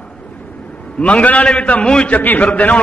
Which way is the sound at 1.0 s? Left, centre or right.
Left.